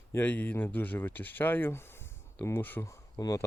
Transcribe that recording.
Я її не дуже вичищаю, тому що воно там.